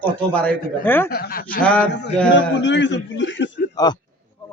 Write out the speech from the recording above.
কত বাড়াই দিবে? হ্যাঁ। সাবধান।